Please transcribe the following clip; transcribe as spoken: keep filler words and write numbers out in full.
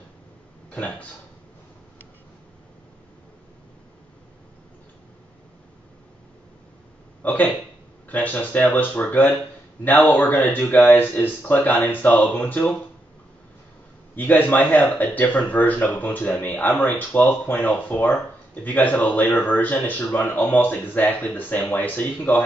Connect. Okay, connection established, we're good. Now what we're gonna do, guys, is click on install Ubuntu. You guys might have a different version of Ubuntu than me. I'm running twelve point oh four. If you guys have a later version, it should run almost exactly the same way. So you can go ahead.